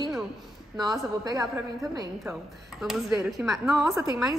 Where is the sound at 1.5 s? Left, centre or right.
Centre.